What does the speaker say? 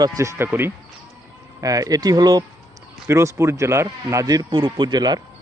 চেষ্টা করি। এটি হলো পিরোজপুর জেলার নাজিরপুর উপজেলার।